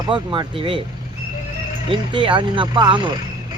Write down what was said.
Support ಮಾಡ್ತೀವಿ. ಇಂತಿ ಆಂಜನಪ್ಪ, ಆನೂರು.